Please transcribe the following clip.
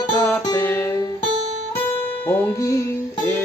Kate honggi.